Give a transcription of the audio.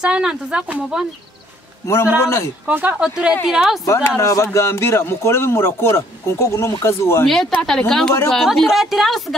Shana nituza kumubona. Muramubona he? Konka otureetire house Baana, nabagambira mukore ebi murakora, konka ogu n'omukazi wangye. Nyowe taata reka nkugambire. Otureetire house.